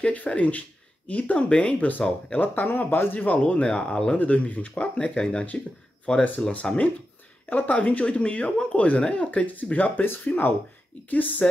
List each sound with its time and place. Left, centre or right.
0.0 s speech: left
1.8 s speech: left
2.0 s speech: left
2.4 s speech: left
3.6 s speech: centre
4.2 s speech: left; by 6.8 s centre
7.4 s speech: left